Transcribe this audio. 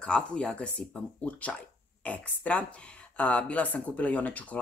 Kafu, ja ga sipam u čaj. Ekstra. Bila sam kupila i one čokolade.